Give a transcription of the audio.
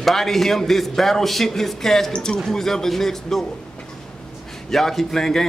Body him, this battleship, his casket to who's ever next door. Y'all keep playing games.